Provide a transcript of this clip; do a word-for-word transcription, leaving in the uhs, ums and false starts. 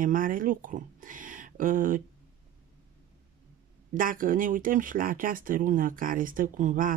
Mare lucru. Dacă ne uităm și la această rună care stă cumva